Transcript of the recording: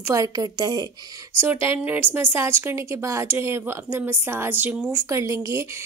Work करता है। सो 10 minutes massage करने के बाद जो है वो अपना मसाज रिमूव कर लेंगे।